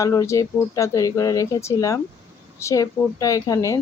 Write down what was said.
আলুর যে পুরটা তৈরি করে রেখেছিলাম সেই পুরটা এখানে।